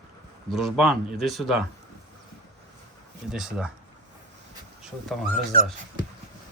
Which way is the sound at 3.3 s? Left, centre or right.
Centre.